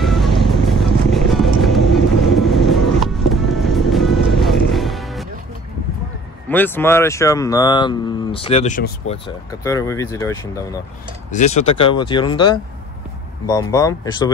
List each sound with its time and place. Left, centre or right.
0.0 s vehicle: centre
3.0 s music: centre
6.5 s speech: centre; by 9.2 s left
9.6 s speech: centre
11.2 s speech: left